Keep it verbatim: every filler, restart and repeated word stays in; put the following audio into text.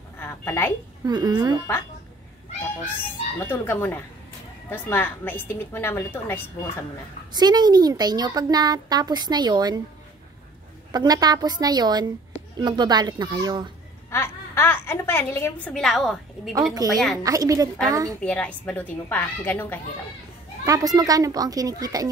Ah, palay, Mm-mm. sa lupa. Tapos, matulog ka muna. Tapos, ma- ma-estimate mo na, maluto na, buhusan mo na. So, yun ang hinihintay nyo. Pag natapos na yon, pag natapos na yon, magbabalot na kayo. Ah, ah, ano pa yan? Nilagay mo sa bilao. Ibibilad mo pa yan. Ah, ibilad pa. Para maging pera, is balutin mo pa. Ganon kahirap. Tapos, magkano po ang kinikita nyo?